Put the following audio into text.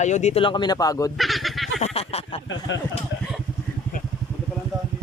Ayo, dito lang kami napagod.